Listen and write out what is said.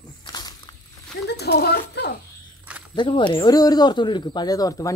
ഇതൊക്കെ പോരെ? ഒരു തോർത്ത് കൂടി എടുക്കും, പഴയ തോർത്ത്.